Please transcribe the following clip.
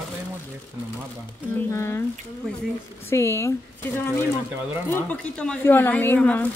Pedimos de esto nomás, va. Pues sí. Sí. Sí, son lo mismo. Va a durar más. Un poquito más. Sí, son lo mismo.